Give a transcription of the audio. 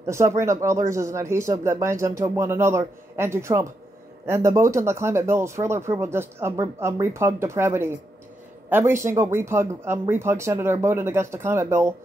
The suffering of others is an adhesive that binds them to one another and to Trump. And the vote on the climate bill is further proof of this repug depravity. Every single repug senator voted against the climate bill.